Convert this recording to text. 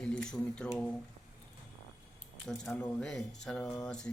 લઈશું મિત્રો. તો ચાલો હવે સરસ.